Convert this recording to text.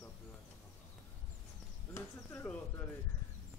To je tady.